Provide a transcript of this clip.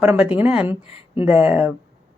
அப்புறம் பார்த்திங்கன்னா இந்த.